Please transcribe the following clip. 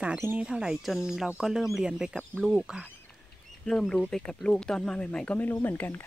าที่นี่เท่าไหร่จนเราก็เริ่มเรียนไปกับลูกค่ะ เริ่มรู้ไปกับลูกตอนมาใหม่ๆก็ไม่รู้เหมือนกันค่ะ